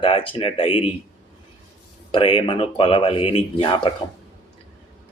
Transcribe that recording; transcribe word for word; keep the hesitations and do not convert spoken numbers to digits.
దాచిన డైరీ, ప్రేమను కొలవలేని జ్ఞాపకం.